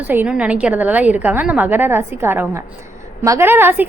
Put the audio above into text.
செய்யணும்னு நினைக்கிறதுல தான் இருக்காங்க அந்த மகர ராசிக்காரவங்க. மகர ராசி.